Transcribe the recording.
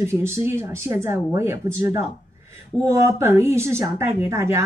频，实际上现在我也不知道。我本意是想带给大家。